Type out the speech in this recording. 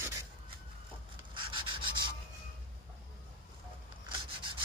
(no speech)